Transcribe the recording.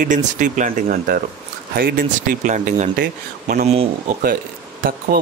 Density planting అంటారు. High density planting అంటే మనము ఒక తక్కువ.